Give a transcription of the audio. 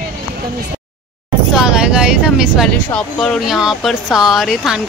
तो आ गए गाइस हम इस वाली शॉप पर और यहाँ पर सारे थान।